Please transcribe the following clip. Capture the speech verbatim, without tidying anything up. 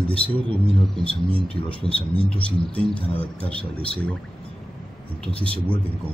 El deseo domina el pensamiento y los pensamientos intentan adaptarse al deseo, entonces se vuelven.